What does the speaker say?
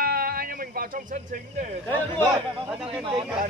Anh em mình vào trong sân chính để. Đấy, đúng rồi.